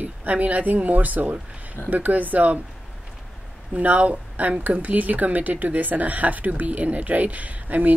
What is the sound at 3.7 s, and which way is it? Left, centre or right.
Speech, right.